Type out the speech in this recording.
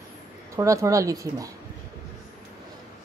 थोड़ा थोड़ा ली थी मैं।